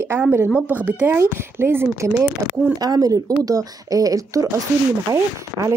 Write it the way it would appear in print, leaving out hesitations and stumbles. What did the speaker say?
اعمل المطبخ بتاعي لازم كمان أكون اعمل الأوضة الطرقه سوري معاه.